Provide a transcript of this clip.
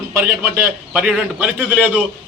పరిగెట్టమంటే పరిగెటువంటి పరిస్థితి లేదు.